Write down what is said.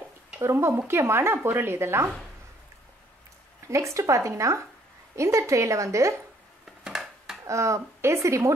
ரொம்ப முக்கியமான பொருள் இதெல்லாம். நெக்ஸ்ட் பார்த்தீங்கன்னா இந்த ட்ரேல வந்து ஏசி ரிமோட்.